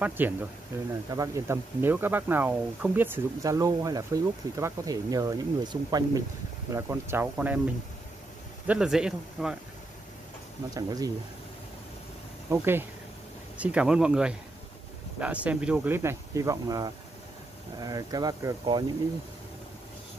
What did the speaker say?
Phát triển rồi, nên là các bác yên tâm. Nếu các bác nào không biết sử dụng Zalo hay là Facebook thì các bác có thể nhờ những người xung quanh mình, hoặc là con cháu, con em mình, rất là dễ thôi các bác ạ, nó chẳng có gì. Ok, xin cảm ơn mọi người đã xem video clip này. Hy vọng các bác có những